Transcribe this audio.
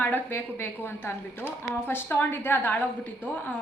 ಮಾಡೋಕ್ಕೆ ಬೇಕು ಬೇಕು ಅಂತ ಅಂದ್ಬಿಟ್ಟು ಫಸ್ಟ್ ತೊಗೊಂಡಿದ್ದೆ, ಅದು ಹಾಳಾಗ್ಬಿಟ್ಟಿತ್ತು.